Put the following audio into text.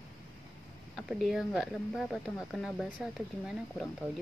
Apa dia nggak lembab atau nggak kena basah atau gimana, kurang tahu juga.